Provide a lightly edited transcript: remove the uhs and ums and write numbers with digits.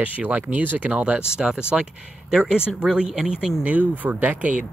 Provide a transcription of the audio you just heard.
Issue, like music and all that stuff. It's like there isn't really anything new for decades.